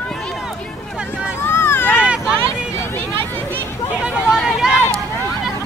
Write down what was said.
Yes!